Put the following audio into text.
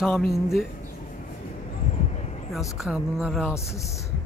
Sami indi. Biraz kanadından rahatsız.